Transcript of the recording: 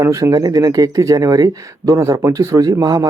अनुषंगाने दिनांक 31 जानेवारी 2025 रोजी.